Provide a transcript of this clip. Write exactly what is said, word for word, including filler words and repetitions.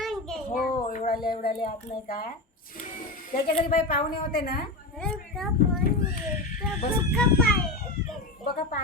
हो, एवढाले एवढाले आत नाही का? त्याच्या घरी बाई पाहुणे होते ना. बस. बघा.